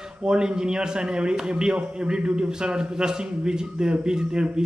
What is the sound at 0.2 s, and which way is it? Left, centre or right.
A man's voice, right.